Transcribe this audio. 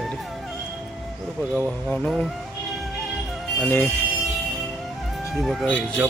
तर बघा भावानो, आणि ही बघा हिजाब.